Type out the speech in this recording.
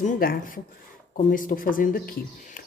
Garfo, como eu estou fazendo aqui.